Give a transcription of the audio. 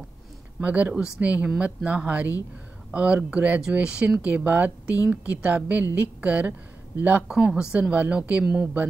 मगर उसने हिम्मत न हारी और ग्रेजुएशन के बाद 3 किताबें लिखकर लाखों हुस्न वालों के मुंह बंद।